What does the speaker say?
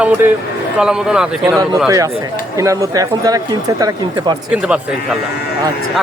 মোটামুটি চলার মতন আছে, কেনার মতন চলার মতোই আছে, কেনার মতো। এখন যারা কিনছে তারা কিনতে পারছে, কিনতে পারছে ইনশাল্লাহ। আচ্ছা।